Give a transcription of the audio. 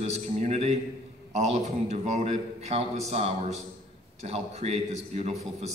This community, all of whom devoted countless hours to help create this beautiful facility.